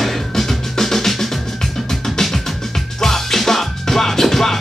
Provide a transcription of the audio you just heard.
Rock, rock, rock, rock.